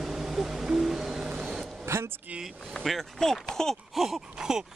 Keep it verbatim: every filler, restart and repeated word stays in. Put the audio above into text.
Penske, we're ho, ho, ho, ho.